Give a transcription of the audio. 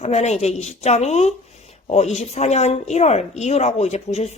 하면은 이제 이 시점이 24년 1월 이후라고 이제 보실 수.